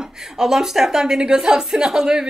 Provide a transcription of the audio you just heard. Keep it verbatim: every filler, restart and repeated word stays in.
Ablam şu taraftan beni göz hapsine alıyor.